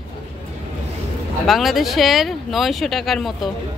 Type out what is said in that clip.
বাংলাদেশের 900 টাকার মতো।